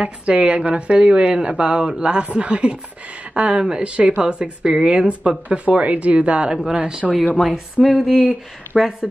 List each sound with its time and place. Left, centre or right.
0.0 s a woman's voice: right
7.4 s speech: centre